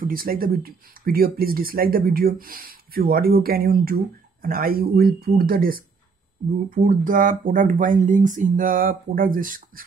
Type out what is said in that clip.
You dislike the video, please dislike the video. If you what you can you do, and I will put the product buying links in the product.